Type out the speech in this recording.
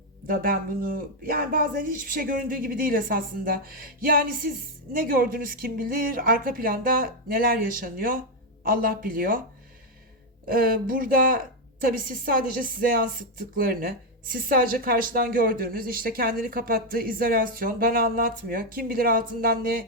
Da ben bunu, yani bazen hiçbir şey göründüğü gibi değil esasında. Yani siz ne gördünüz kim bilir, arka planda neler yaşanıyor Allah biliyor. Burada tabii siz sadece size yansıttıklarını, siz sadece karşıdan gördüğünüz işte kendini kapattığı izolasyon bana anlatmıyor. Kim bilir altından ne